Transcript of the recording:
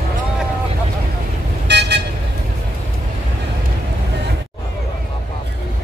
(no speech)